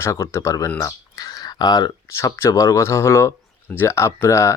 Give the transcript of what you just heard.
আশা করতে পারবেন না। আর সবচেয়ে বড় কথা হলো যে আপনারা।